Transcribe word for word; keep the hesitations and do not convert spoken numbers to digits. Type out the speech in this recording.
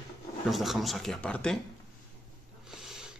Los dejamos aquí aparte.